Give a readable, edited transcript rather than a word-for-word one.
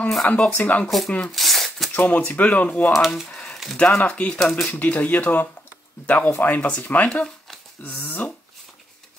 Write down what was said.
Unboxing angucken. Schauen wir uns die Bilder in Ruhe an. Danach gehe ich dann ein bisschen detaillierter darauf ein, was ich meinte. So.